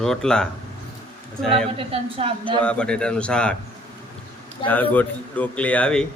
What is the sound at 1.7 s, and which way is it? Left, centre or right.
Speech, right.